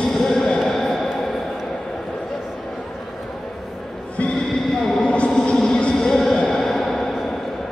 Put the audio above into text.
Branca. Felipe Augusto Diniz Branca.